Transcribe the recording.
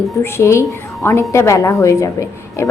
কিন্তু সেই অনেকটা বেলা হয়ে যাবে। এবার।